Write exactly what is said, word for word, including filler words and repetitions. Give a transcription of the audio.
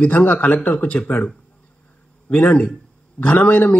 విధంగా కలెక్టర్కు చెప్పాడు. వినండి, ఘనమైన.